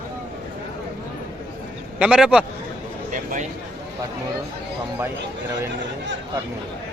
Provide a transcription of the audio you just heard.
Number రేపు. 70 13 90 28 13.